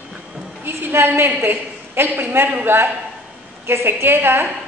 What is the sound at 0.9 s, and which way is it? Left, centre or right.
A man's voice, right.